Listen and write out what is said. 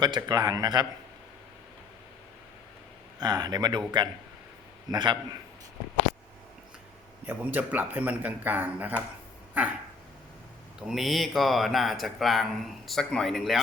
ก็จะกลางนะครับ เดี๋ยวมาดูกัน นะครับ เดี๋ยวผมจะปรับให้มันกลางๆนะครับ อ่ะ ตรงนี้ก็น่าจะกลางสักหน่อยหนึ่งแล้ว